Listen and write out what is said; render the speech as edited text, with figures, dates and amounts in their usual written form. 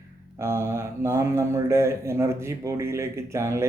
നാം നമ്മളുടെ energy ബോഡിയിലേക്ക് channelise.